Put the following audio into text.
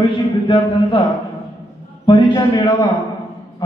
प्रवेशित विद्यार्थ्यांचा परिचय मेळावा.